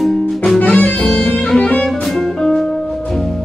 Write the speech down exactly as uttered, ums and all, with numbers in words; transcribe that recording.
(no speech)